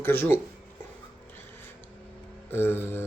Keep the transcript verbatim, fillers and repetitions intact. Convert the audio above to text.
Покажу. Е,